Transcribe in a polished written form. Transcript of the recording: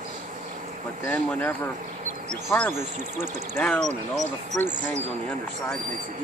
But then whenever you harvest, you flip it down and all the fruit hangs on the underside. It makes it